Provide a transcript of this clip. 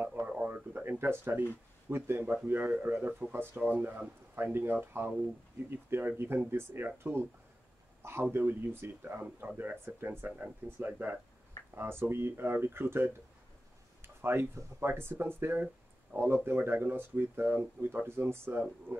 or do the entire study with them, but we are rather focused on finding out how, if they are given this ARTool, how they will use it, or their acceptance and things like that. So we recruited 5 participants there. All of them are diagnosed with autism.